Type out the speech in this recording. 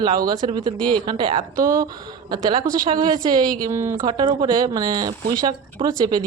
লাউ গাছের ভিতর দিয়ে এখানটা এত তেলাকুচো শাক হয়েছে এই ঘরটার উপরে, মানে পুঁই শাক পুরো চেপে।